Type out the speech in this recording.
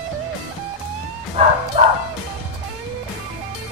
(no speech)